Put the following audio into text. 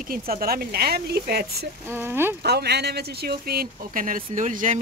كينتظرها من العام اللي فات. بقاو معنا ما تمشيو فين، وكنرسلوا للجميع.